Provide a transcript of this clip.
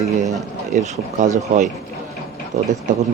এর সব কাজ হয়। তো দেখতে থাকুন।